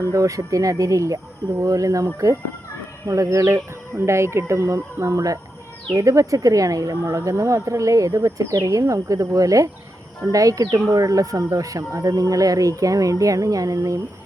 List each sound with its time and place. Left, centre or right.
0.1 s speech: right
3.1 s speech: right
12.1 s speech: right